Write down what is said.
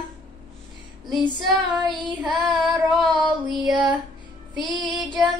لسعيها راضية في جنة.